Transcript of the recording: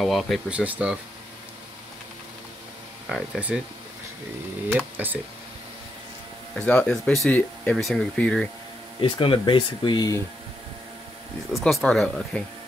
Wallpapers and stuff. Alright, that's it. Yep, that's it. It's basically every single computer. It's gonna start up, okay?